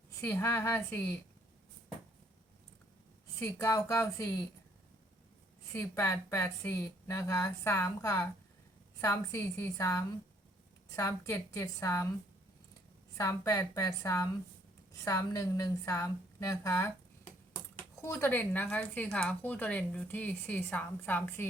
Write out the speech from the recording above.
4554 4994 4884นะคะ3ค่ะ 3443 3773 3883 3113นะคะ คู่ตัวเด่นนะคะสี่ขาคู่ตัวเด่นอยู่ที่4334